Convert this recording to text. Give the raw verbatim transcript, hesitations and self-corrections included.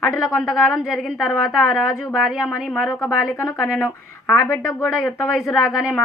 అటుల కొంతకాలం జరిగిన తర్వాత ఆ రాజు భార్యామణి మరొక బాలికను కనెను. ఆ బిడ్డకు కూడా యుక్త వయసు రాగానే.